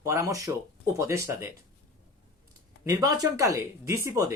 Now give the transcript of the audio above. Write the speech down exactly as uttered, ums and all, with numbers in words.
পরামর্শ উপদেষ্টাদের। নির্বাচনকালে ডিসি পদে।